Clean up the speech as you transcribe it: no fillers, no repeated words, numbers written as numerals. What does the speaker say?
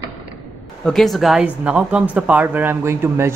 Okay, so guys, now comes the part where I'm going to measure.